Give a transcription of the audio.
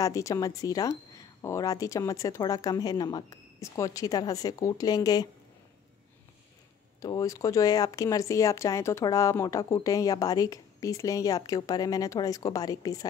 आधी चम्मच ज़ीरा और आधी चम्मच से थोड़ा कम है नमक। इसको अच्छी तरह से कूट लेंगे। तो इसको जो है आपकी मर्ज़ी है, आप चाहें तो थोड़ा मोटा कूटें या बारीक पीस लें, ये आपके ऊपर है। मैंने थोड़ा इसको बारीक पीसा।